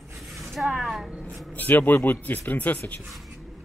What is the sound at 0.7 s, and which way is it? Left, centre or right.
Speech, centre.